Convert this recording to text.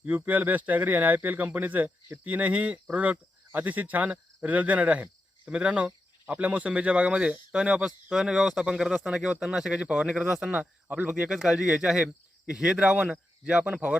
UPL best agree आणि IPL कंपनीचे हे तीनही प्रोडक्ट अतिशय छान रिझल्ट देणारे आहे. तर मित्रांनो, आपल्या मोसंबीच्या बागामध्ये तण व्यवस्थापन करत असताना किंवा तणनाशकाची फवारणी करत असताना आपल्याला फक्त एकच काळजी घ्यायची आहे की हे द्रावण जे आपण फवार.